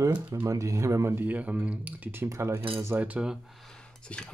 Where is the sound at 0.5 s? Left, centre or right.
Right.